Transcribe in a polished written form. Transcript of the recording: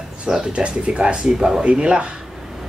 Suatu justifikasi bahwa inilah.